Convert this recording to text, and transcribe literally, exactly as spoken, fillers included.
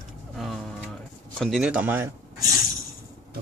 Uh, continue tak mai.